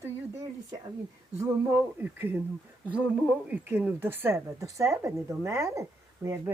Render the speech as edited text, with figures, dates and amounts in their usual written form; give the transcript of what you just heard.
Стою, дивлюся, а він зламав і кинув, зламав і кинув до себе, не до мене. Бо якби